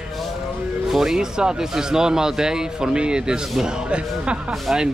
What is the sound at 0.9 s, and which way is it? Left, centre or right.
Speech, centre.